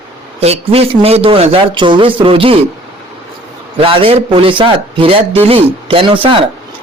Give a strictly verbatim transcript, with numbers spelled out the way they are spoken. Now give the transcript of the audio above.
एकवीस मे दोन हजार चोवीस रोजी रावेर पोलिसात फिर्याद दिली. त्यानुसार.